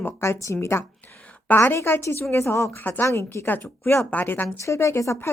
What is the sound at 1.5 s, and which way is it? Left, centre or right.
Speech, left.